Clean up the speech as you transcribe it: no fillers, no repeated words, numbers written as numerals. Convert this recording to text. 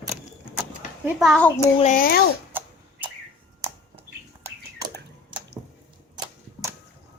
พี่ปลา6 โมงแล้ว